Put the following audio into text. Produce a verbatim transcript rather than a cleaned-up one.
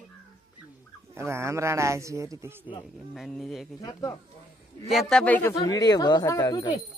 अब हाम्रा आएपछि फेरि त्यस्तै हो कि मान्ने चाहिँ एकैचोटि। त्यहाँ तपाईँको भिडियो भयो त अङ्कल।